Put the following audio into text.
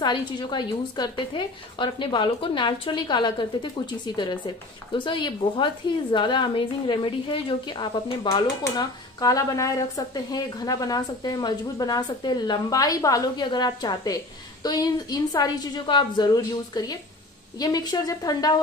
सारी चीज़ों का यूज़ करते थे और अपने बालों को नेचुरली काला करते थे कुछ इसी तरह से। दोस्तों ये बहुत ही ज़्यादा अमेजिंग रेमेडी है जो कि आप अपने बालों को ना काला बनाए रख सकते हैं, घना बना सकते हैं, मजबूत बना सकते हैं। लंबाई बालों की अगर आप चाहते हैं तो इन सारी चीज़ों का आप ज़रूर यूज़ करिए। ये मिक्सचर जब ठंडा हो